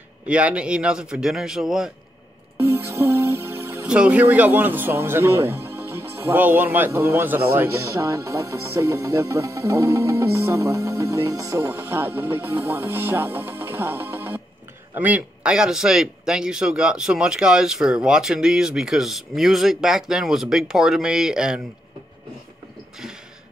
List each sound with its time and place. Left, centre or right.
0.3 s speech: centre
2.5 s music: right
3.8 s speech: centre
7.8 s speech: right; by 21.5 s centre